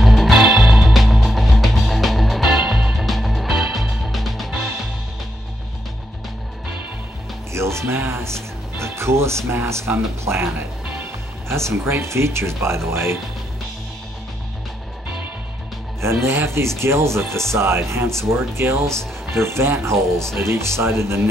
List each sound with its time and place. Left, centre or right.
0.0 s music: centre
7.5 s music: right
9.7 s speech: right
16.0 s speech: right